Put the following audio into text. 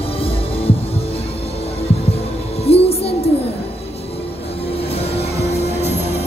U Center.